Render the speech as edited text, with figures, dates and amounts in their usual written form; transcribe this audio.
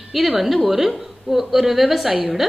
இது வந்து ஒரு விவசாயியோட.